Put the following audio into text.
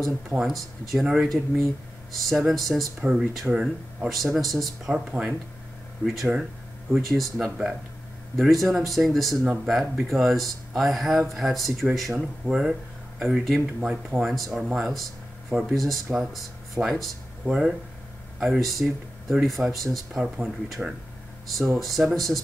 points generated me 7 cents per return, or 7 cents per point return, which is not bad. The reason I'm saying this is not bad because I have had situation where I redeemed my points or miles for business class flights where I received 35 cents per point return. So 7 cents.